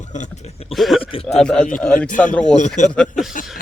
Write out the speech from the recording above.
Оскар. Александр Оскар.